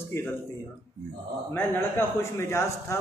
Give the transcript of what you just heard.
की गलतियाँ। मैं लड़का खुश मिजाज था।